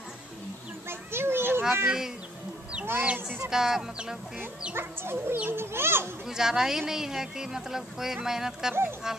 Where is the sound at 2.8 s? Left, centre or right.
Right.